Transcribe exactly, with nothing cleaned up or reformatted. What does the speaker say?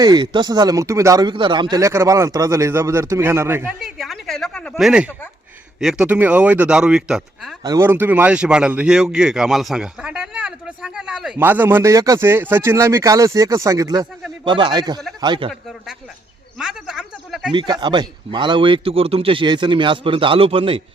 नाही, तसं झालं मग तुम्ही दारू विकणार, आमच्या लेकरा बाळांना त्रास झाले, जबाबदारी तुम्ही घेणार नाही का? गल्ली ती, आम्ही काही लोकांना नाही नाही बोलवतो का? एक तर तुम्ही अवैध दारू विकतात आणि वरून तुम्ही माझ्याशी भांडायला, हे योग्य आहे का मला सांगा? भांडायला नाही आलो, तुला सांगायला आलोय. माझं म्हणणं एकच आहे, सचिनला मी कालच एकच सांगितलं. संग मी बोलायला बाबा ऐका. ऐका. लगेच फोन कट करून टाकला. माझा तर- आमचा तुला काही त्रास मी का अबाय नाही. मला वैयक्तिक वर तुमच्याशी यायचं नाही, मी आजपर्यंत आलो पण नाही.